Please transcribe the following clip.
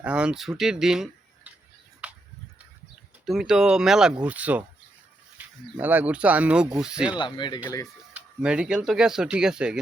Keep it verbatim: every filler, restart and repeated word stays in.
এখন ছুটির দিন, তুমি তো মেলা ঘুরছো, মেলা ঘুরছো, আমিও ঘুরছি। মেডিকেলে গেছি। মেডিকেল তো গেছো, ঠিক আছে।